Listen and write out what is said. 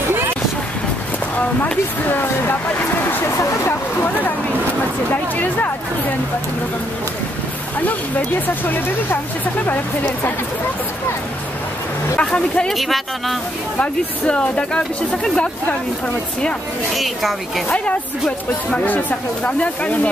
მაგის დაპატიმრების შესახებ გაქვთ თუ არა რამე ინფორმაცია? დაიჭირეს და 10 დღიანი პატიმრობა მიიღეს. ანუ მედია საშუალებებით ამის შესახებ არაფერი არ გაგიკეთებს. კახა მიქაიას კი ბატონო. მაგის დაკავების შესახებ გაქვთ რამე ინფორმაცია? კი, გავიგე. აი რას გვეტყვით მაგის შესახებ? რამდენად კანონიერი?